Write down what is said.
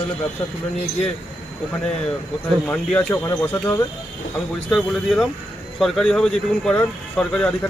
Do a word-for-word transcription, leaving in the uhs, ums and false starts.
ব্যবসা তুলে নিয়ে গিয়ে ওখানে কোথায় মান্ডি আছে ওখানে বসাতে হবে। আমি পরিষ্কার বলে দিলাম, সরকারিভাবে যেটুকুন করার সরকারি আধিকারিক।